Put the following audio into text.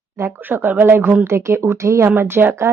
দেখো সকালবেলায় ঘুম থেকে উঠেই আমার যা কাজ।